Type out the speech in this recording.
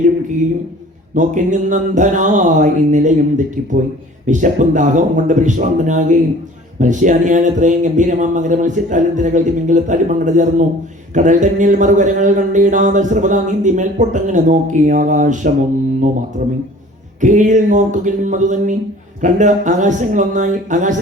കീഴും നോക്കി നിന്നന്ധനായി നിലയും തെറ്റിപ്പോയി. വിശപ്പും ദാഹവും കൊണ്ട് പരിശ്രാന്തനാകുകയും മത്സ്യാനിയാൽ അത്രയും ഗംഭീരമാം മകര മത്സ്യത്താലും തിരകൾ തിമിംഗലത്താലും അങ്ങട് ചേർന്നു. കടൽ തന്നിൽ മറുകരങ്ങൾ കണ്ടിടാതെ സർവദാ നീന്തി മേൽപോട്ടങ്ങനെ നോക്കി ആകാശമൊന്നു മാത്രമേ. കീഴിൽ നോക്കുകയും അതുതന്നെ കണ്ട് ആകാശങ്ങളൊന്നായി. ആകാശ.